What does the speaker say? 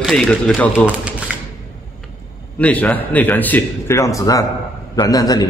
配一个这个叫做内旋器，可以让子弹软弹在里。